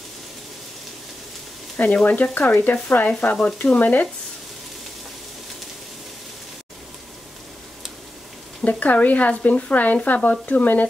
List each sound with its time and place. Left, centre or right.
2.0 s speech: left
8.6 s speech: left